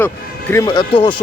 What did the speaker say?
Крім того, що